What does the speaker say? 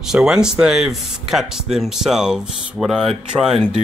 So once they've cut themselves, what I try and do